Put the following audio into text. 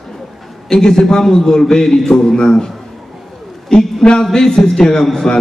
En que sepamos volver y tornar. Y las veces que hagan falta.